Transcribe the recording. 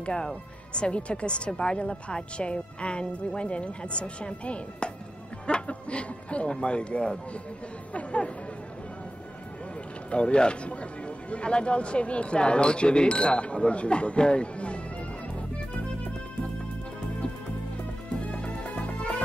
Go. So he took us to Bar de la Pace, and we went in and had some champagne. Oh my God. Ciao ragazzi. Alla dolce vita. Alla dolce vita. Alla dolce vita, ok?